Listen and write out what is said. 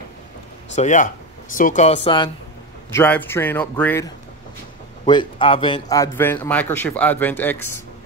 So yeah, Socal San drivetrain upgrade with Advent Microshift Advent X.